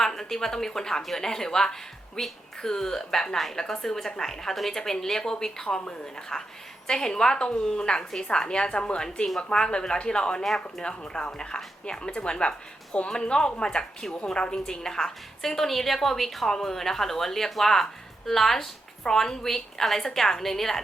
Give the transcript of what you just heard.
นันตี้ว่าต้องมีคนถามเยอะแน่เลยว่าวิกคือแบบไหนแล้วก็ซื้อมาจากไหนนะคะ ตัวนี้จะเป็นเรียกว่าวิกทอมือนะคะ จะเห็นว่าตรงหนังศีรษะเนี่ยจะเหมือนจริงมากๆเลยเวลาที่เราเอาแนบกับเนื้อของเรานะคะ เนี่ยมันจะเหมือนแบบผมมันงอกออกมาจากผิวของเราจริง ๆนะคะ ซึ่งตัวนี้เรียกว่าวิกทอมือนะคะ หรือว่าเรียกว่า Lace Front Wig อะไรสักอย่างหนึ่งนี่แหละ